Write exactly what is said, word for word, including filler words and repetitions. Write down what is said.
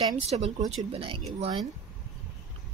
Times double crochet बनाएंगे। One.